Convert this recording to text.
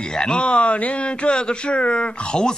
哦，您这个是猴子。